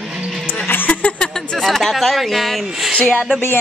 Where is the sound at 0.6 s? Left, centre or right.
Left.